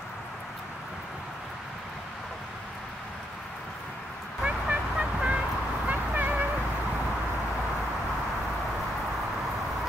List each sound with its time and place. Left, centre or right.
4.4 s vehicle: centre